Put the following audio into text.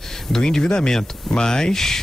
Do endividamento, mas